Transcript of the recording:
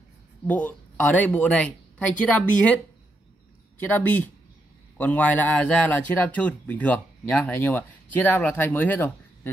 Bộ ở đây bộ này thay chiết áp bi hết, chiết áp bi. Còn ngoài là ra là chiết áp trơn bình thường nhá. Đấy, nhưng mà chiết áp là thay mới hết rồi.